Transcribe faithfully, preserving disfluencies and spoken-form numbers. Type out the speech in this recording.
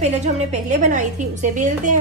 पहले जो हमने पहले बनाई थी उसे बेलते हैं।